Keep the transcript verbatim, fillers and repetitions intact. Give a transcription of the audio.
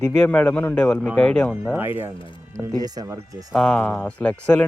దివ్య madam అని ఉండేవాళ్ళు, మీకు ఐడియా ఉందా? ఐడియా ఉంది, మేము చేసాం, వర్క్ చేసాం. ఆ, అసలు ఎక్సలెంట్.